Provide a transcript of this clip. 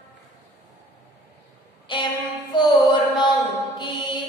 M for monkey.